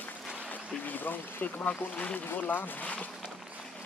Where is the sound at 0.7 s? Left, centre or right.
Left.